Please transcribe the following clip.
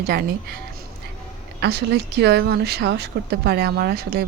Journey. আসলে কীভাবে মানুষ সাহস করতে পারে আমার আসলে।